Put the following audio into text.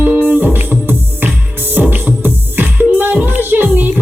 మనుషుని.